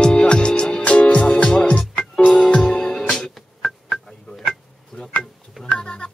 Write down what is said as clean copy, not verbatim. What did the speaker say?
아, 이거예요? 불 앞에 저 불안하잖아.